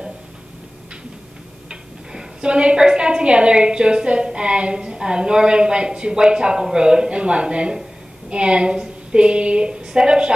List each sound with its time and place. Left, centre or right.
1.7 s a woman's voice: right